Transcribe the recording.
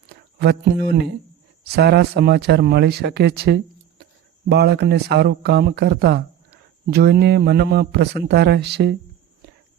વતનીઓને સારા સમાચાર મળી શકે છે. બાળકને સારું કામ કરતા જોઈને મનમાં પ્રસન્નતા રહેશે.